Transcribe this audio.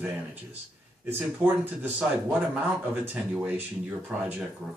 Advantages. It's important to decide what amount of attenuation your project